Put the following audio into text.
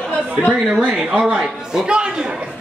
You're bringing the rain. All right. Well,